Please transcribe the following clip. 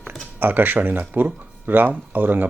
Akashvani Nagpur, Ram Aurangabad.